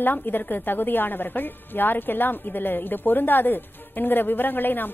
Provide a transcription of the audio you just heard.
இதற்கு தகுதியானவர்கள், யாருக்கெல்லாம் இது பொருந்தாது என்கிற விவரங்களை நாம்